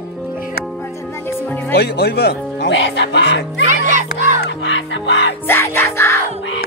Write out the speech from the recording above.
Oi, oi ba. We support Sunday School! Support, support Sunday School!